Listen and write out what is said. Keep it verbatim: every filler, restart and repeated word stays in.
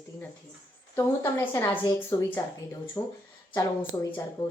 નથી. તો હું તમને છે ને આજે એક સુવિચાર કહી દઉં છું. ચાલો, હું સુવિચાર કહું.